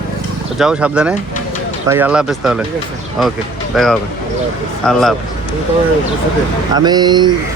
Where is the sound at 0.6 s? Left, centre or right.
Centre.